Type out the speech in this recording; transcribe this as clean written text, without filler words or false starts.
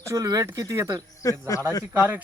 Actual weight किती येतं हे झाडाची कार्य.